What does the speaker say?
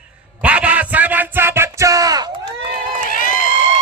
बाबासाहेबांचा बच्चा.